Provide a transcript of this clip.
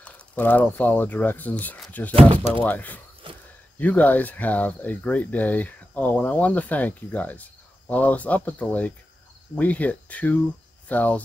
But I don't follow directions, just ask my wife. You guys have a great day. Oh, and I wanted to thank you guys. While I was up at the lake, we hit 2,000.